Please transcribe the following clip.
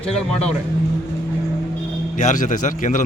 ಚರ್ಚೆಗಳು ಮಾಡವ್ರೆ. ಯಾರ ಜೊತೆ ಸರ್? ಕೇಂದ್ರ.